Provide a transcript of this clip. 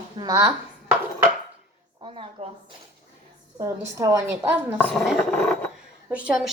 Ma. Ona go dostała niedawno w sumie. Wrzuciłam już.